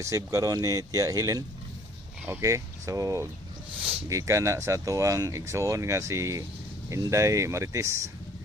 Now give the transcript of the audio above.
Receive karon ni Tia Helen. Okay, so gikan na sa tuang igsuon nga si Inday Marites.